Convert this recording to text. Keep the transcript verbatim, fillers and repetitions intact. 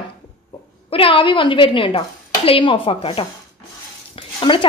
ഒരു ആവി വന്ന് വരുന്നുണ്ടോ, ഫ്ലെയിം ഓഫ് ആക്കാം കേട്ടോ. നമ്മൾ.